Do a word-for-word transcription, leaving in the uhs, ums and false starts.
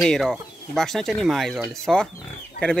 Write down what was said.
Ó, bastante animais, olha só. Quero ver.